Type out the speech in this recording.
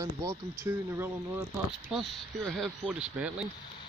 And welcome to Narellan Auto Parts Plus. Here I have for dismantling.